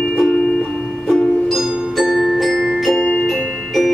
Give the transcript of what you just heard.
(no speech)